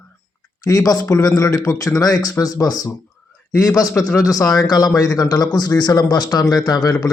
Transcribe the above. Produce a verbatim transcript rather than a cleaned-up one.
ఈ బస్ పులివెందుల డిపోకి చెందిన express bus. ఈ బస్ ప్రతిరోజు సాయంకాలం ఐదు గంటలకు శ్రీశైలం బస్ స్టాండ్లో అయితే అవైలబుల్.